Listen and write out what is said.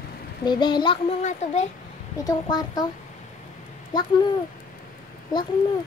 Bebe, lock mo nga to, be. Itong kwarto. Lock mo. Lock mo.